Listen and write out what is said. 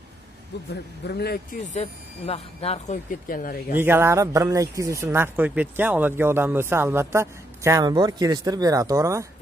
Bu 1 200 000 deb narx qo'yib ketganlar ekan. Egalari 1 200 000 so'm narx qo'yib ketgan, oladigan odam bo'lsa albatta kami bor, kelishtirib beradi, to'g'rimi?